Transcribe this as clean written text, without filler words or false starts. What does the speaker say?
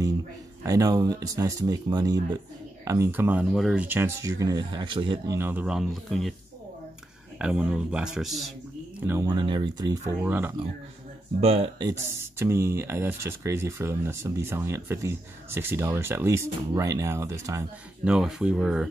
I know it's nice to make money, but I mean, come on, what are the chances you're going to actually hit, you know, the Ronald Acuña out of one of those blasters? You know, one in every 3, 4, I don't know. But it's, to me, that's just crazy for them to be selling it $50, $60 at least right now at this time. No, if we were